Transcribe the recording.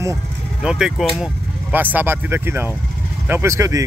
Não tem como passar batida aqui não. Então por isso que eu digo.